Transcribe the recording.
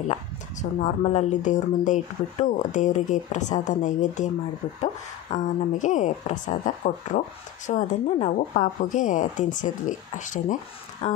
ಇಲ್ಲ. ಸೊ ನಾರ್ಮಲಲ್ಲಿ ದೇವ್ರ ಮುಂದೆ ಇಟ್ಬಿಟ್ಟು ದೇವರಿಗೆ ಪ್ರಸಾದ ನೈವೇದ್ಯ ಮಾಡಿಬಿಟ್ಟು ನಮಗೆ ಪ್ರಸಾದ ಕೊಟ್ಟರು. ಸೊ ಅದನ್ನು ನಾವು ಪಾಪುಗೆ ತಿನ್ನಿಸಿದ್ವಿ ಅಷ್ಟೇ.